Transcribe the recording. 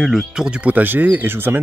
Le tour du potager et je vous emmène.